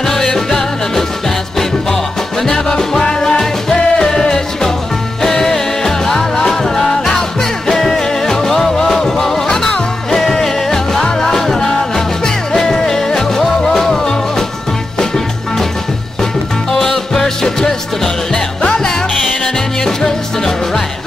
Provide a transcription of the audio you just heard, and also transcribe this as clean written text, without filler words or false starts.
Know you've done this dance before, but never quite like this. You go, hey, la la la la. Now spin it. Hey, whoa, whoa, whoa. Come on. Hey, la la la la la. Spin it. Hey, whoa, whoa, whoa. Oh, well, first you twist to the left, and then you twist to the right.